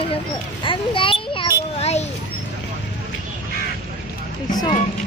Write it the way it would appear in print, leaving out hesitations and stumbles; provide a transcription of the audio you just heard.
দেখছো?